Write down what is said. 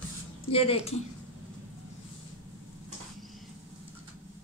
ये देखें।